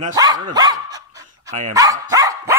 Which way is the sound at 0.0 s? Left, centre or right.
Centre.